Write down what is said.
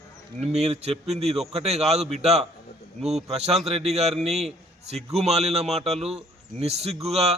మీరు చెప్పింది ఇది ఒక్కటే కాదు బిడ్డ, నువ్వు ప్రశాంత్ రెడ్డి గారిని సిగ్గుమాలిన మాటలు నిస్సిగ్గుగా.